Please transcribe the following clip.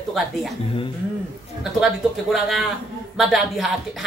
Tũgathĩa na tũgathiĩ tũkĩgũraga mandathi.